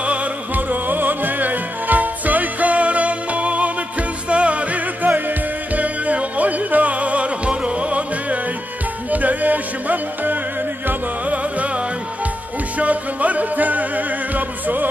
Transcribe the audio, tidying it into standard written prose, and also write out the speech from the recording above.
Horoni. Çaykara'nın kızları da iyi oynar horoni. Değişmem dünyalara, uşaklar Trabzon.